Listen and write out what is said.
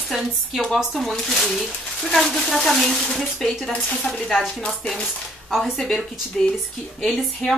Estandes que eu gosto muito de ir, por causa do tratamento, do respeito e da responsabilidade que nós temos ao receber o kit deles, que eles realmente